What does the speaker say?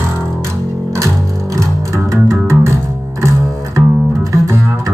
(no speech)